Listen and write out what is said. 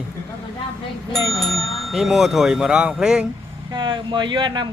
นี่โมถอยมาร้องเพลง Mô yua năm.